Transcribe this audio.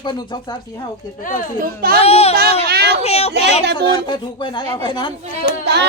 ไป1 2 3 4 5 6 7 8 9 10 ถูกต้องถูกต้องโอเคโอเค แต่บุญ ไปถูกไปไหนเอาไปนั้น ถูกต้อง